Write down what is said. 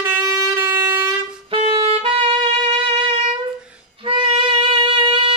(no speech)